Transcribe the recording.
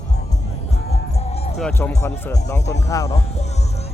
เพื่อชมคอนเสิร์ตน้องต้นข้าวเนาะ